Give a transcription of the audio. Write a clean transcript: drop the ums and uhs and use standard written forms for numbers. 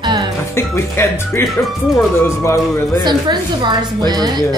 I think we had 3 or 4 of those while we were there. Some friends of ours went.